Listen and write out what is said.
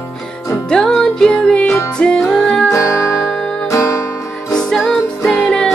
Don't you be too long. Something.